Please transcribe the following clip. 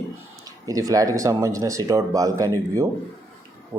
ఇది ఫ్లాట్కి సంబంధించిన sit-out balcony view.